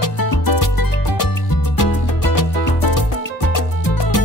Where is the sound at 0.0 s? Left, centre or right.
Left.